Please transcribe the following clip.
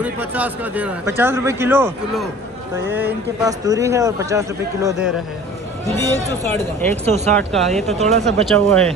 50 का दे रहा है। 50 रुपए किलो। किलो। तो ये इनके पास तोरी है और 50 रुपए किलो दे रहे हैं। 160 का। 160 का। ये तो थोड़ा सा बचा हुआ है।